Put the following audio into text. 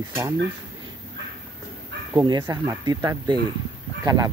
Con esas matitas de calabaza.